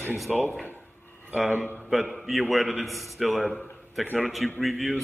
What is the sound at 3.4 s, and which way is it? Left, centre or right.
Speech, left.